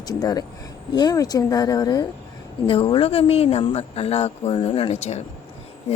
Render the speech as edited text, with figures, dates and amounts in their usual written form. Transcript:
வச்சுருந்தார். ஏன் வச்சுருந்தார் அவர்? இந்த உலகமே நம்ம நல்லா இருக்கணும்னு நினச்சார். இந்த